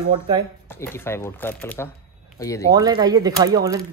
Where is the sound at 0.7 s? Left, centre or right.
Centre.